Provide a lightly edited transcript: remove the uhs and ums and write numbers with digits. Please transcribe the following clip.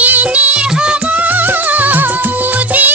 हवा।